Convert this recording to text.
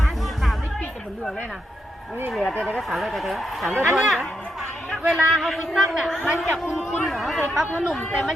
สีขาวนี่ปีจะบ่เหลือเลยนะ นี่เหลือแต่ก็300แต่300 อันเนี้ย เวลาเขาไปซักเนี่ยมันจะคุ้นๆเหมือนเขาใส่ปรับผ้านุ่มแต่มัน